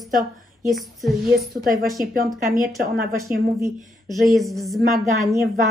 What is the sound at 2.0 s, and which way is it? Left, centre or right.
Speech, right.